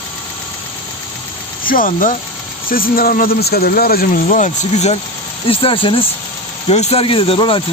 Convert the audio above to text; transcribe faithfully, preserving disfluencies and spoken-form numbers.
Şu anda sesinden anladığımız kadarıyla aracımızın rolantisi güzel. İsterseniz göstergede de rolantinin